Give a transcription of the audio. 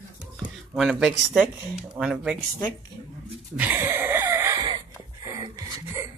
Want a big stick? Want a big stick?